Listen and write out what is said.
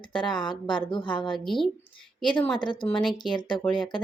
ಥರ ಆಗಬಾರ್ದು. ಹಾಗಾಗಿ ಇದು ಮಾತ್ರ ತುಂಬಾ ಕೇರ್ ತಗೊಳ್ಳಿ. ಯಾಕಂದರೆ.